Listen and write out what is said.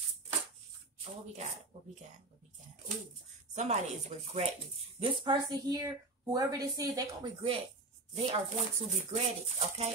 Oh, what we got? What we got? What we got? Ooh, somebody is regretting. This person here, whoever this is, they gonna regret. They are going to regret it, okay?